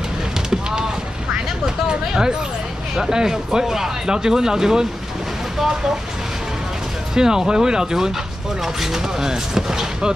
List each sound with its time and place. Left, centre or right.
1.9 s speech: centre
7.2 s speech: centre